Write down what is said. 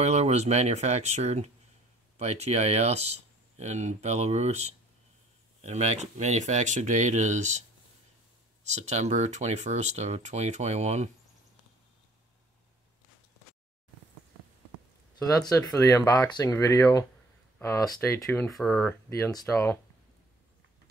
Boiler was manufactured by TIS in Belarus, and manufacture date is September 21st of 2021. So that's it for the unboxing video. Stay tuned for the install.